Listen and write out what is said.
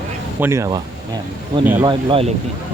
หัวเหนือบ่ แม่นหัวเหนือร้อยเล็กนี่